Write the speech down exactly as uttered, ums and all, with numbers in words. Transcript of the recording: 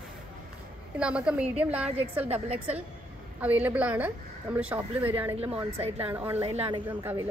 ഇത് നമുക്ക് medium, large, X L, double X L available ആണ്. നമ്മൾ ഷോപ്പിൽ വരികയാണെങ്കിലും ഓൺ സൈറ്റിലാണ് ഓൺലൈനിലാണെങ്കിലും നമുക്ക് അവൈലബിൾ.